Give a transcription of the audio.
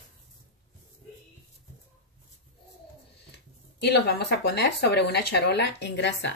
Y los vamos a poner sobre una charola engrasada.